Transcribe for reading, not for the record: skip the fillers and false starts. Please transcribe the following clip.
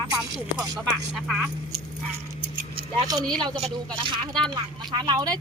ความสูงของกระบะนะคะ แล้วตัวนี้เราจะมาดูกันนะคะ ด้านหลังนะคะ เราได้